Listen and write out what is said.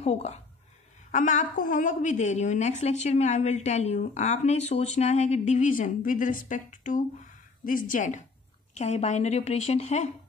होगा। अब मैं आपको होमवर्क भी दे रही हूँ, नेक्स्ट लेक्चर में I will tell you. आपने सोचना है कि division with respect to this z, क्या ये बाइनरी ऑपरेशन है?